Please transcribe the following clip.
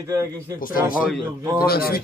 Postaví se. Pohodě.